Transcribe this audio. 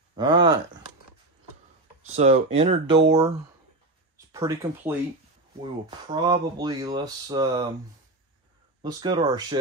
All right, so inner door is pretty complete. We will probably, let's go to our shelf.